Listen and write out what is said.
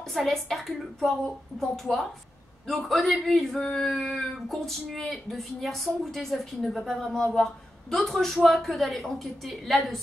Ça laisse Hercule Poirot ou Pantois. Donc au début, il veut continuer de finir son goûter, sauf qu'il ne va pas vraiment avoir d'autre choix que d'aller enquêter là-dessus.